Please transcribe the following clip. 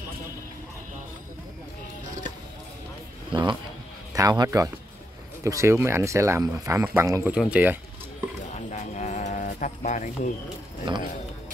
Đó, tháo hết rồi. Chút xíu mấy anh sẽ làm phả mặt bằng luôn cô chú anh chị ơi. Anh đang thắp ba nén hương. Đó.